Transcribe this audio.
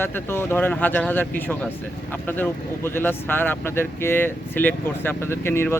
তো ধরেন হাজার হাজার কৃষক আছে, আপনাদের উপজেলা স্যার আপনাদেরকে সিলেক্ট করছে, আপনাদেরকে নির্বাচন।